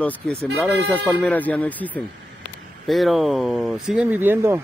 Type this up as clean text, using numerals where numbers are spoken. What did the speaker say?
Los que sembraron esas palmeras ya no existen, pero siguen viviendo.